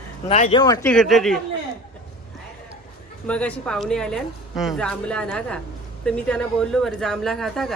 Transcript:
नाही, जे मस्ती करते ती. मग अशी पाहुणे आल्या, जांभला ना का, तर मी त्यांना बोललो, बरं जांभला खाता का?